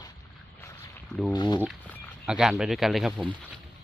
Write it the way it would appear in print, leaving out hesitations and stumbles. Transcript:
ดู อาการไปด้วยกันเลยครับผม